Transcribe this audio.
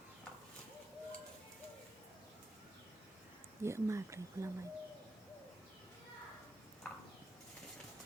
เยอะมากเลยผลไม้